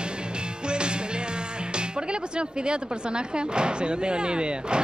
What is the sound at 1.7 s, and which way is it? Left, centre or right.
Speech, right.